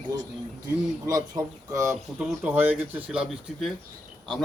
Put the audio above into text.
টিনগুলো সব ফুটো ফুটো হয়ে গেছে শিলাবৃষ্টিতে। আমরা।